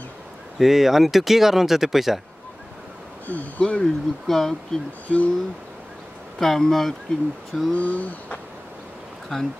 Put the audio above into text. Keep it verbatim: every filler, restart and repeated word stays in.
ए, अनि त्यो के गर्नुहुन्छ त्यो पैसा? लुगा किन्छु, चामल किन्छु, खान्छु।